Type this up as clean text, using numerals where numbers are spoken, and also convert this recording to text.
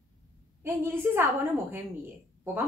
انگلیسی زبان مهمیه. با من.